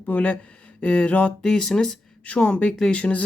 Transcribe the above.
Böyle rahat değilsiniz. Şu an bekleyişinizi